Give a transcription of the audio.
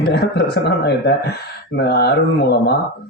பிரசன்னா கிட்ட அருண் மூலமாக.